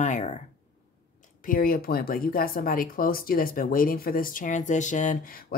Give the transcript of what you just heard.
Period, point blank. You got somebody close to you that's been waiting for this transition.